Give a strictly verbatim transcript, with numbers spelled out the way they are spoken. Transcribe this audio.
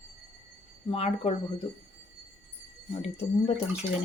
ಮಾಡಿಕೊಳ್ಬಹುದು. ನೋಡಿ, ತುಂಬ ತುಂಬಿಸಿದ್ದೇನೆ.